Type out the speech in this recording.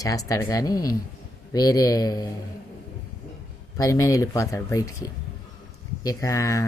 చేస్తాడు కానీ వేరే పని మీద వెళ్ళిపోతాడు బయటికి. ఇక.